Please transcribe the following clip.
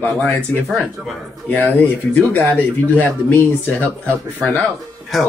By lying to your friend. You know what I mean? If you do got it, if you do have the means to help a friend out.